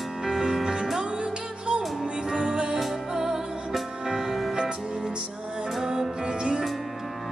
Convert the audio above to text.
You know you can't hold me forever. I didn't sign up with you.